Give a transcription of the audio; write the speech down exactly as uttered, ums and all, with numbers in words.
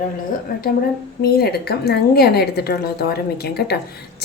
ഉള്ളത്. എന്നിട്ട് നമ്മുടെ മീനെടുക്കാം. നങ്കയാണ് എടുത്തിട്ടുള്ളത് തോരൻ വയ്ക്കാൻ കേട്ടോ.